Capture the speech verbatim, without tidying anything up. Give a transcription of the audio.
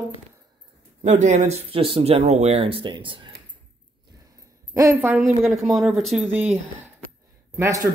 No damage, just some general wear and stains. And finally, we're gonna come on over to the master